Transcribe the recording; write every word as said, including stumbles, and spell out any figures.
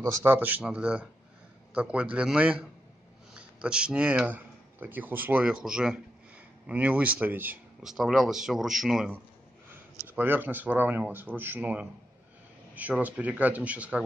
Достаточно для такой длины. Точнее, в таких условиях уже не выставить. Выставлялось все вручную. То есть поверхность выравнивалась вручную. Еще раз перекатим сейчас как.